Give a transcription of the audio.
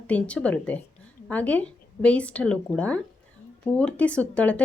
ಇಂಚು ಬರುತ್ತೆ. ಹಾಗೆ ವೇಸ್ಟಲ್ಲೂ ಕೂಡ ಪೂರ್ತಿ ಸುತ್ತಳತೆ.